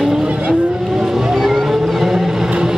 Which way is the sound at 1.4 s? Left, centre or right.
Centre.